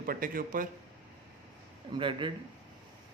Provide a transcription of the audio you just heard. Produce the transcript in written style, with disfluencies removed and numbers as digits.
दुपट्टे के ऊपर एम्ब्रॉयडर्ड।